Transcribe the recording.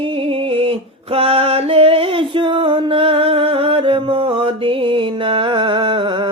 খালে সোনার মদিনা।